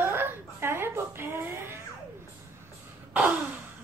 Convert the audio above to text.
แพ้บ่แพ้.